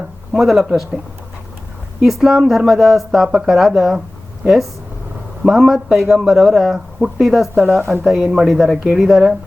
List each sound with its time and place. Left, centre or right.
0.3 s speech: centre
2.0 s speech: centre
7.8 s speech: right
8.0 s speech: centre